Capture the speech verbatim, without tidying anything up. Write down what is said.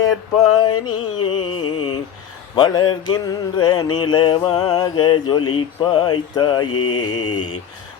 ஏற்பாய் நீயே, வளர்கின்ற நிலவாக ஜொலிப்பாய் தாயே.